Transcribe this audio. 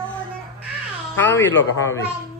하음이 일로 와봐, 하음이.